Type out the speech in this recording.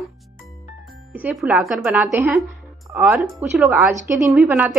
इसे फुलाकर बनाते हैं और कुछ लोग आज के दिन भी बनाते।